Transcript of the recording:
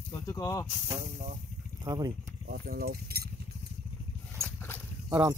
चल चुका। ठा फड़ी। आराम।